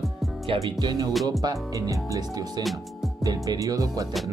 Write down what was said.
que habitó en Europa en el Pleistoceno del período Cuaternario.